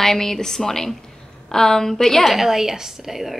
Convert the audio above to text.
Miami this morning. But yeah. To LA yesterday though.